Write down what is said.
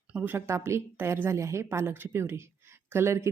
बघू शकता, आपली तयार झाली आहे पालकची प्युरी. कलर.